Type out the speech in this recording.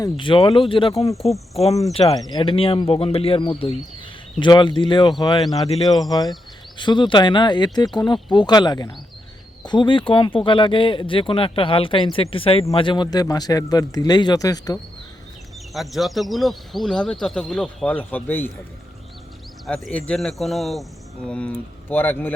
জলও যেরকম খুব কম চায়, অ্যাডেনিয়াম বগনবেলিয়ার মতোই জল দিলেও হয়, না দিলেও হয়। শুধু তাই না, এতে কোনো পোকা লাগে না, খুবই কম পোকা লাগে। যে কোনো একটা হালকা ইনসেকটিসাইড মাঝে মধ্যে মাসে একবার দিলেই যথেষ্ট। আর যতগুলো ফুল হবে ততগুলো ফল হবেই হবে। আর এর জন্য কোনো পরাগ।